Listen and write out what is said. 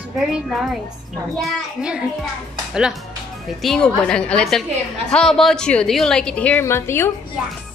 Very nice. Yeah, it's very nice. Ala, may tingog man ang a little. How about you? Do you like it here, Matthew? Yes.